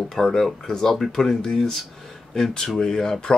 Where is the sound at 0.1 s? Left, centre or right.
Centre.